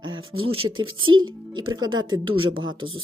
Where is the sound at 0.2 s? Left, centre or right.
Right.